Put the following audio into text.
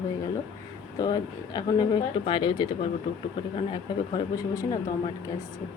হয়ে গেল। তো এখন আমি একটু বাইরেও যেতে পারবো টুকটুক করে, কারণ একভাবে ঘরে বসে বসে না দম আটকে আসছে।